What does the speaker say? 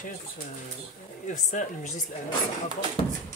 إرساء المجلس الأعلى للصحافة.